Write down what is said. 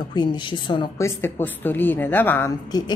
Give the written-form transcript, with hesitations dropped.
Quindi ci sono queste costoline davanti e